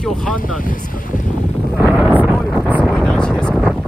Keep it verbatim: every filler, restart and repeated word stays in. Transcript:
況判断ですから、バランス能力ってすごい大事ですから。